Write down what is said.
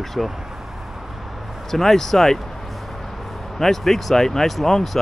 So it's a nice site, nice big site, nice long site.